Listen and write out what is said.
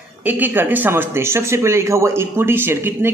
एक एक करके समझते हैं। सबसे पहले लिखा हुआ इक्विटी शेयर कितने।